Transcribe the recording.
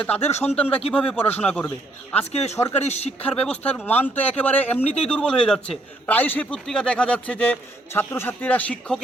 তাদের সন্তানরা কিভাবে পড়াশোনা করবে? আজকে সরকারি শিক্ষার ব্যবস্থার মান তো একেবারে এমনিতেই দুর্বল হয়ে যাচ্ছে। প্রায়শই পত্রিকা দেখা যাচ্ছে যে ছাত্রছাত্রীরা শিক্ষক।